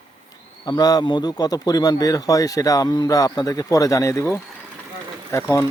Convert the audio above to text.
আমরা মধু কত পরিমাণ বের হয় সেটা আমরা আপনাদেরকে পরে জানিয়ে দিব। এখন।